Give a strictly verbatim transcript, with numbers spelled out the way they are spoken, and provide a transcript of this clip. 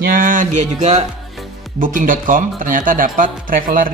Dia juga booking titik com ternyata dapat traveler.